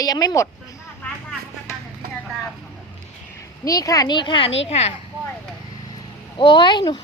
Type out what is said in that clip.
ยังไม่หมด นี่ค่ะ นี่ค่ะ นี่ค่ะ โอ้ยหนู